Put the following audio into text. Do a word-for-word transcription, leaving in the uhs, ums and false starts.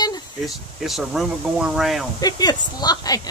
It's it's a rumor going round. He is lying.